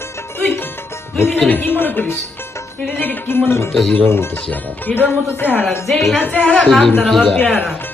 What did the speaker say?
তুই কি, তুই নিজেকে কি মনে করিস? তুই নিজেকে কি মনে করিস? একটা হিরোর মতো চেহারা। হিরোর মতো চেহারা, যেই না চেহারা নাম তার আবার পেয়ারা।